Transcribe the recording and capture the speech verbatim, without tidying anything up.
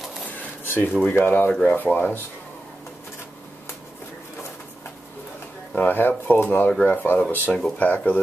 See who we got autograph-wise. Now I have pulled an autograph out of a single pack of this.